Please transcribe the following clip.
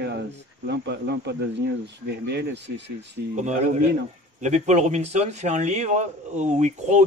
As lâmpadazinhas vermelhas se Comme iluminam. L'abbé Paul Robinson fait un livre où il croit au